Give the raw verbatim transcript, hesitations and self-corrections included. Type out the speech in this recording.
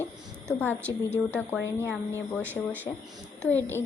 তো ভাবছি ভিডিওটা করে নিই আম নিয়ে বসে বসে। তো।